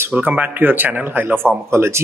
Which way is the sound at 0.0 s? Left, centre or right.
Right.